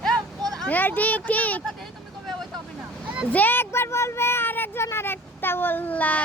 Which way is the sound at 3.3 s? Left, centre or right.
Left.